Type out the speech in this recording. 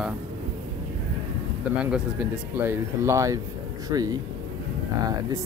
The mangoes has been displayed with a live tree. This